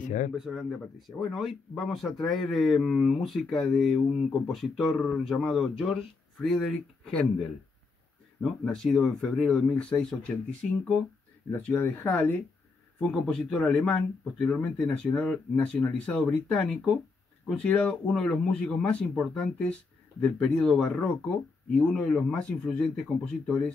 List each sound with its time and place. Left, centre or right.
0.0 s speech: left
0.4 s speech: centre
8.4 s speech: centre